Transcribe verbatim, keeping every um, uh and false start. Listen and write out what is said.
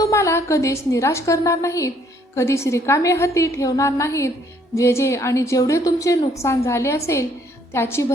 तुम्हाला कधीच निराश करणार नाहीत, कधीच रिकामे हाती ठेवणार नाहीत. जे जे आणि जेवढे तुमचे नुकसान झाले असेल त्याची.